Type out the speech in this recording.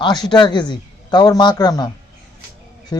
80 টাকা কেজি, তাও আবার মাকড়া না। সেই।